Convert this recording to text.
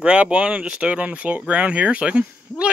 Grab one and just throw it on the floor ground here so I can lay.